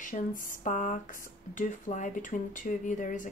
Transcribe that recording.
Sparks do fly between the two of you. There is a